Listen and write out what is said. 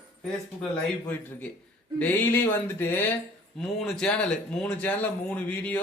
ஃபேஸ்புக்கில் லைவ் போயிட்டு இருக்கு. டெய்லி வந்துட்டு 3 சேனல், 3 சேனல்ல 3 வீடியோ.